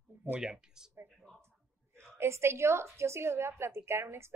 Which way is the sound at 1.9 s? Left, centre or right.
Right.